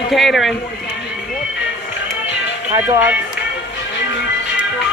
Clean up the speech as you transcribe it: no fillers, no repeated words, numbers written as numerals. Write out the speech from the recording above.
Catering. Hot dogs.